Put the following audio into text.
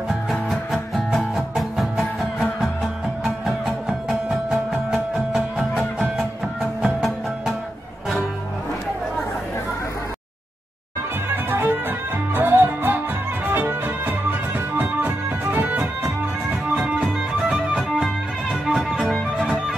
(no speech)